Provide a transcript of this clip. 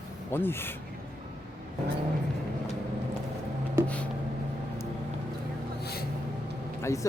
아니. 아, 있어.